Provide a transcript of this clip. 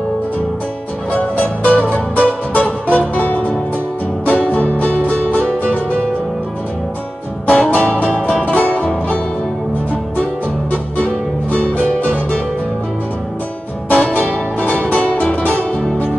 (no speech)